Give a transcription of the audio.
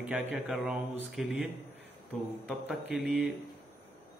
क्या क्या कर रहा हूँ उसके लिए। तो तब तक के लिए।